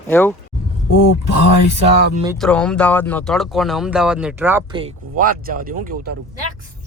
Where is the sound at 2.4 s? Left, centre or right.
Centre.